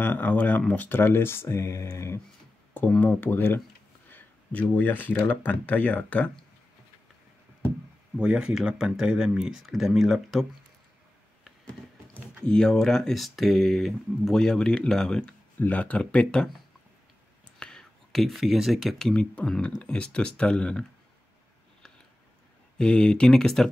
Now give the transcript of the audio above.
Ahora mostrarles cómo poder. Yo voy a girar la pantalla acá. Voy a girar la pantalla de mi laptop. Y ahora voy a abrir la carpeta. Ok, fíjense que aquí esto está tiene que estar.